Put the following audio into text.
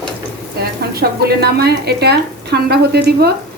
তো এখন সবগুলো নামায় এটা ঠান্ডা হতে দিব।